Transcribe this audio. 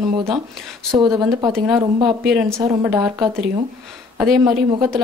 பண்ணும்போது தான். ஸோ இதை வந்து பார்த்திங்கன்னா ரொம்ப அப்பியரன்ஸாக ரொம்ப டார்க்காக தெரியும். அதே மாதிரி முகத்தில்.